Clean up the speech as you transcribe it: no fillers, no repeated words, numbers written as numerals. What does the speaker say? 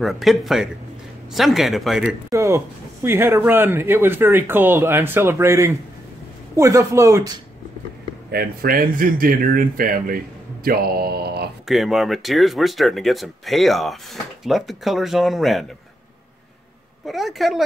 Or a pit fighter. Some kind of fighter. Go. We had a run. It was very cold. I'm celebrating with a float. And friends and dinner and family. Daw. Okay, Marmoteers, we're starting to get some payoff. Left the colors on random. But I kind of